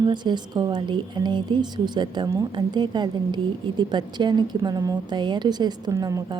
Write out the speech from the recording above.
చేసుకోవాలి అనేది చూసేద్దాము. అంతేకాదండి, ఇది పథ్యానికి మనము తయారు చేస్తున్నాము.